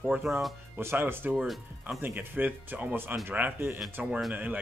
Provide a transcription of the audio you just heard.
Fourth round. With Silas Stewart, I'm thinking fifth to almost undrafted and somewhere in the